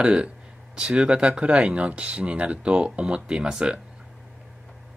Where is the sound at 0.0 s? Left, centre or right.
Centre.